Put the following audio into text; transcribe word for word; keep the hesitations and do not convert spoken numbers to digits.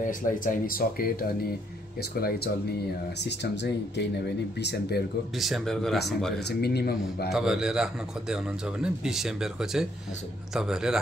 यसलाई चाहिने सकेट अनि यसको लागि चल्ने सिस्टम चाहिँ केही नभए नि बिस एम्पियरको बिस एम्पियरको राख्नु पर्यो चाहिँ मिनिमम भएको। तपाईँहरूले राख्न खोज्दै हुनुहुन्छ भने बिस एम्पियरको चाहिँ हजुर। तपाईँहरूले।